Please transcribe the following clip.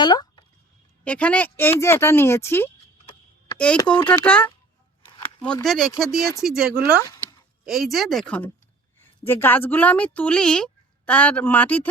গেল। এখানে এই যে এটা নিয়েছি, এই কৌটাটা মধ্যে রেখে দিয়েছি যেগুলো, এই যে দেখুন যে গাছগুলো আমি তুলি তার মাটি।